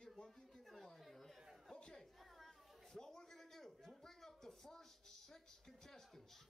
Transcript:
Well, you get in the line there. Okay. What we're going to do is we'll bring up the first six contestants.